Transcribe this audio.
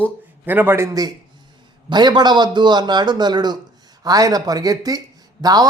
వినబడింది. భయపడవద్దు అన్నాడు నలుడు. ఆయన పరిగెత్తి దావా.